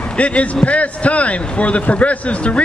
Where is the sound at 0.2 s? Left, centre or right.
Left.